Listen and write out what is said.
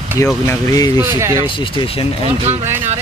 Yognagari Rishikesh station entry.